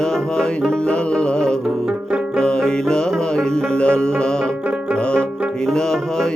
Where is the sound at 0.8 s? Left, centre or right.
Left.